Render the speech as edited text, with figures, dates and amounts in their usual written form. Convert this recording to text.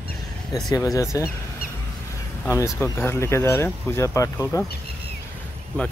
इसकी वजह से हम इसको घर लेके जा रहे हैं, पूजा पाठ होगा। बाकी।